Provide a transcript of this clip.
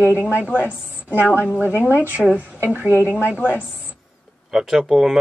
Creating my bliss. Now I'm living my truth and creating my bliss. 압착